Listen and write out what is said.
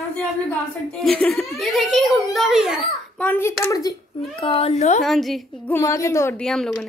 यहाँ से आप लगा सकते हैं। ये देखिए, घूमता भी है, पानी जितना मर्जी निकाल लो। हाँ जी, घुमा के तोड़ दिया हम लोगों ने।